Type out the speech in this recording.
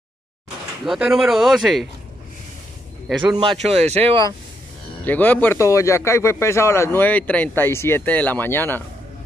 Lote número 12. Es un macho de ceba. Llegó de Puerto Boyacá y fue pesado a las 9:37 de la mañana.